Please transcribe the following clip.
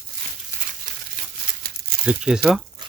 이렇게 해서.